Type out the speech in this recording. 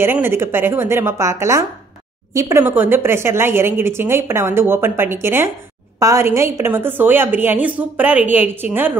இறங்குனதுக்கு பிறகு வந்து நம்ம பார்க்கலாம். இப்போ நமக்கு வந்து ப்ரெஷர்லாம் இறங்கிடுச்சுங்க. இப்போ நான் வந்து ஓப்பன் பண்ணிக்கிறேன். பாருங்க, இப்போ நமக்கு சோயா பிரியாணி சூப்பராக ரெடி ஆயிடுச்சுங்க.